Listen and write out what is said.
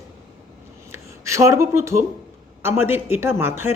সর্বপ্রথম আমাদের এটা মাথায়